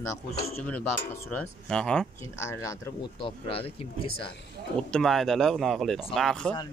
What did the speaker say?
Qo'shish uchun buni baqqa surasiz. Keyin aylantirib o'tni olib kiradi, keyin bu kesadi. O'tni maydalab unaqa qiladi. Narxi?